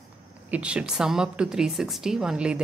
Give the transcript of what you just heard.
It should sum up to 360, only